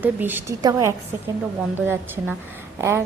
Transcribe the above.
বৃষ্টিটাও এক সেকেন্ডও বন্ধ যাচ্ছে না। এক।